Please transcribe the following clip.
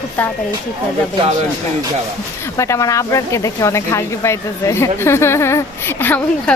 খুব তাড়াতাড়ি ঠিক হয়ে যাবে। বাট আমার আবরারকে দেখে অনেক হাসি পাইতেছে এমন।